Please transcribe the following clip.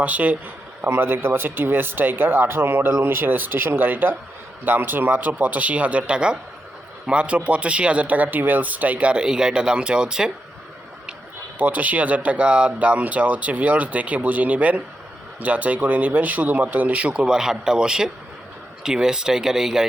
পাশে আমরা দেখতে পাচ্ছি TVS striker, 18 model, 19-এর registration. গাড়িটা দাম হচ্ছে মাত্র 85,000 টাকা। মাত্র 85,000 টাকা টিভিএস স্ট্রাইকার এই গাড়িটার দাম চাওয়া হচ্ছে। 85,000 টাকা দাম চাওয়া হচ্ছে। ভিউয়ার্স, দেখে বুঝে নেবেন, যাচাই করে নেবেন। শুধুমাত্র কিন্তু শুক্রবার হাটটা বসে। টিভিএস স্ট্রাইকার এই গাড়ি।